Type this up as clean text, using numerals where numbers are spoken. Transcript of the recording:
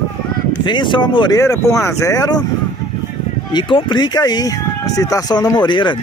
Vence o Amoreira por 1 a 0 e complica aí a situação do Amoreira.